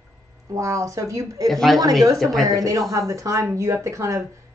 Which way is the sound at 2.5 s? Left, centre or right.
Right.